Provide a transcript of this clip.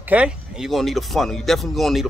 Okay? And you're gonna need a funnel. You're definitely gonna need a